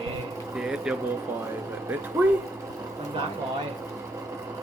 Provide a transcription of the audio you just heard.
เจสเดียโบฟอยแบบเอ้ยทุย มันดาร์กฟอย